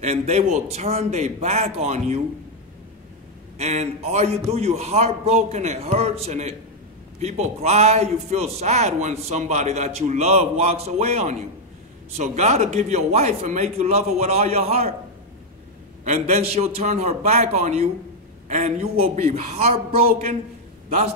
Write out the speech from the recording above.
And they will turn their back on you. And all you do, you're heartbroken, it hurts, and people cry, you feel sad when somebody that you love walks away on you. So God will give you a wife and make you love her with all your heart. And then she'll turn her back on you, and you will be heartbroken. That's